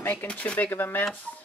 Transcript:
Making too big of a mess.